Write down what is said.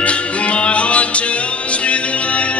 My heart tells me that I.